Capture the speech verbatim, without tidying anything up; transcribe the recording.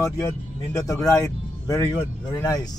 Yun, nindot og ride. Very good, very nice.